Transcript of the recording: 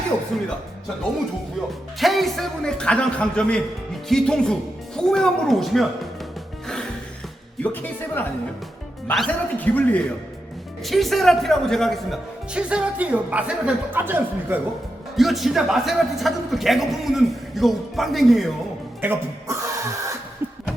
게 없습니다. 자, 너무 좋고요. K7의 가장 강점인 이 뒤통수 후면부로 오시면 이거 K7 아니에요? 마세라티 기블리예요. 7세라티라고 제가 하겠습니다. 7세라티 마세라티랑 똑같지 않습니까 이거? 이거 진짜 마세라티 차주분들 개거품 무는 이거 빵댕이에요. 개거품.